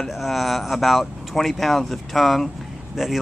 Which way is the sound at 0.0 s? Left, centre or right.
Centre.